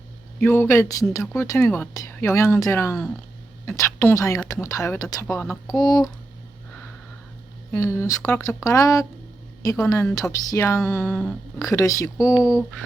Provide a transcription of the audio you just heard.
요게 진짜 꿀템인 것 같아요. 영양제랑 잡동사니 같은 거 다 여기다 잡아놨고, 숟가락 젓가락, 이거는 접시랑 그릇이고.